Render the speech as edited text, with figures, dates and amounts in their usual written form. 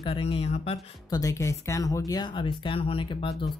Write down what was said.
करेंगे यहाँ पर तो देखिए स्कैन हो गया। अब स्कैन होने के बाद दोस्तों।